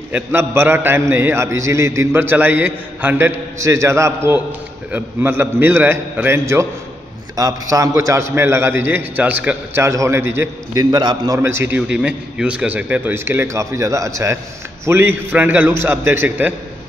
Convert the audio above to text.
इतना बड़ा टाइम नहीं है, आप इजीली दिन भर चलाइए, 100 से ज़्यादा आपको मतलब मिल रहा है रेंज जो। आप शाम को चार्ज में लगा दीजिए, चार्ज होने दीजिए, दिन भर आप नॉर्मल सिटी उटी में यूज़ कर सकते हैं। तो इसके लिए काफ़ी ज़्यादा अच्छा है। फुली फ्रंट का लुक्स आप देख सकते हैं।